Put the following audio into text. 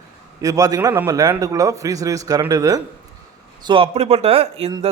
இது பார்த்திங்கன்னா நம்ம லேண்டுக்குள்ளே free service current இது. ஸோ அப்படிப்பட்ட இந்த